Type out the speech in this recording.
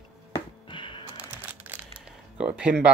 Got a pin